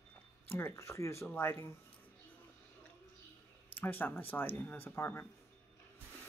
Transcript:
Excuse the lighting. There's not much lighting in this apartment.